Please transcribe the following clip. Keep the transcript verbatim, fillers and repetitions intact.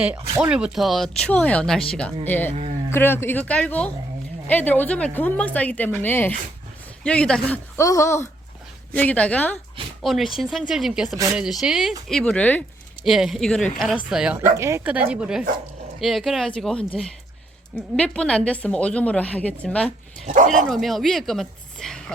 예, 오늘부터 추워요, 날씨가. 예. 그래갖고 이거 깔고 애들 오줌을 금방 싸기 때문에 여기다가 어허 여기다가 오늘 신상철님께서 보내주신 이불을, 예, 이거를 깔았어요. 이 깨끗한 이불을. 예, 그래가지고 이제 몇 분 안 됐으면 오줌으로 하겠지만 이래 놓으면 위에 거만.